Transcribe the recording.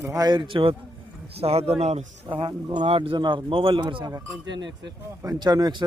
राहेरचे होत सहा जणावर, 6 2 8 जणावर. Mobile number सांगा. 9561. 9561.